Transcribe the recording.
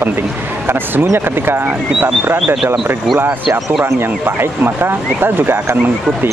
Penting. Karena sesungguhnya ketika kita berada dalam regulasi aturan yang baik, maka kita juga akan mengikuti.